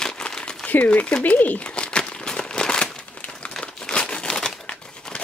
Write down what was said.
who it could be.